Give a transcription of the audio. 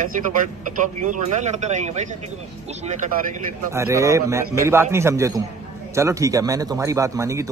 ऐसे तो अब यूं थोड़ा ना लड़ते रहेंगे भाई जिंदगी भर। उसने कटारे के लिए इतना कुछ करा, अरे मेरी बात नहीं समझे तुम। चलो ठीक है, मैंने तुम्हारी बात मानी कि।